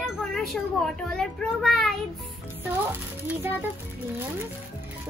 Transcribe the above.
I'm gonna show what all it provides. So these are the frames.